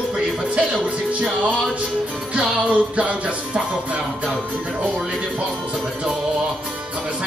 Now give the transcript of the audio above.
Be if Attila was in charge. Go, go, just fuck off now and go. You can all leave your passports at the door. And there's